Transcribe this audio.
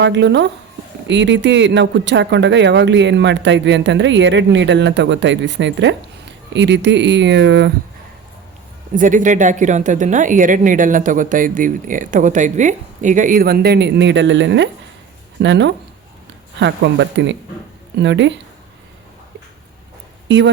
ಯಾವಾಗ್ಲೂ ಈ ರೀತಿ ನಾವು ಕುಚ್ಚು ಹಾಕೊಂಡಾಗ ಯಾವಾಗಲೂ ಏನು ಮಾಡ್ತಾ ಇದ್ವಿ ಅಂತಂದರೆ, ಎರಡು ನೀಡಲ್ನ ತಗೋತಾ ಇದ್ವಿ ಸ್ನೇಹಿತರೆ. ಈ ರೀತಿ ಈ ಜರಿ ಥ್ರೆಡ್ ಹಾಕಿರೋವಂಥದ್ದನ್ನು ಎರಡು ನೀಡಲ್ನ ತಗೋತಾ ಇದ್ವಿ. ಈಗ ಇದು ಒಂದೇ ನೀಡಲಲ್ಲೇ ನಾನು ಹಾಕ್ಕೊಂಬರ್ತೀನಿ ನೋಡಿ. ಈ.